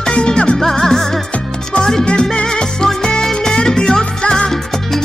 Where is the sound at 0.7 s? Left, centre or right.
Centre.